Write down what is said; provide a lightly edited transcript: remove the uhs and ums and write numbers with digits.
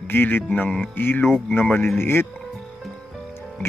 Gilid ng ilog na maliliit.